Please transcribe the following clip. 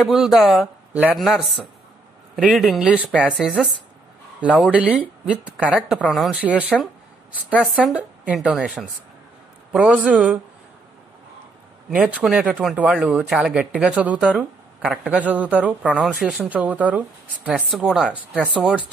Enable the learners read English passages loudly with correct pronunciation, stress and intonations. Prose నేర్చుకునేటటువంటి వాళ్ళు చాలా గట్టిగా చదువుతారు, కరెక్ట్గా చదువుతారు, ప్రొనౌన్సియేషన్ చదువుతారు, స్ట్రెస్ కూడా, స్ట్రెస్ వర్డ్స్.